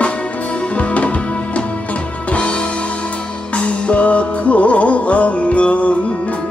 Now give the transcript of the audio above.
目眶红红。